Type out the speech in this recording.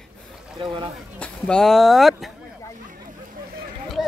บาด